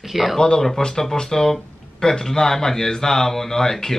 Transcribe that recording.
Kill. A pa dobro, pošto Petru najmanje znam, ono, aj kill.